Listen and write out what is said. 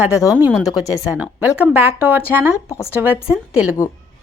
కథతో మీ ముందుకు వచ్చేసాను. Welcome back to our channel positive vibes in Telugu.